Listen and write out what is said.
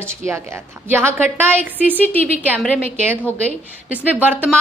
किया गया था। यह घटना एक सीसीटीवी कैमरे में कैद हो गई, जिसमें वर्तमान।